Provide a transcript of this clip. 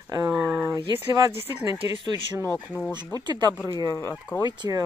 Если вас действительно интересует щенок, ну уж будьте добры, откройте.